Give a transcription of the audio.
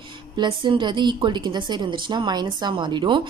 ப்ளஸ்ன்றது ஈக்குவல்ட்டுக்கு இந்த சைடு வந்துருச்சுன்னா மைனஸாக மாறிடும்.